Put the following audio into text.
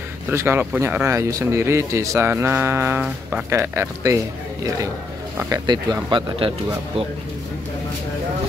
Terus kalau punya Rahayu sendiri di sana pakai RT gitu, pakai T24 ada 2 box.